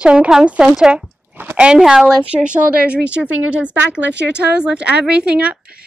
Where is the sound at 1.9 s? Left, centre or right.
Centre.